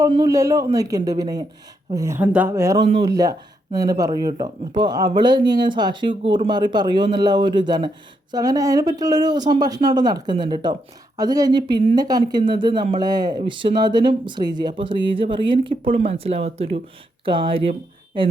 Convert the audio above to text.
ഒന്നുമില്ലല്ലോ എന്നൊക്കെയുണ്ട് വിനയൻ. വേറെന്താ, വേറെ ഒന്നുമില്ല എന്നിങ്ങനെ പറയും കേട്ടോ. അപ്പോൾ അവൾ ഇനി ഇങ്ങനെ സാക്ഷി കൂറുമാറി പറയുമോ എന്നുള്ള ഒരു ഇതാണ്. സോ അങ്ങനെ അതിനെ പറ്റിയുള്ളൊരു സംഭാഷണം അവിടെ നടക്കുന്നുണ്ട് കേട്ടോ. അത് കഴിഞ്ഞ് പിന്നെ കാണിക്കുന്നത് നമ്മളെ വിശ്വനാഥനും ശ്രീജ. അപ്പോൾ ശ്രീജ പറയും, എനിക്കിപ്പോഴും മനസ്സിലാവാത്തൊരു കാര്യം.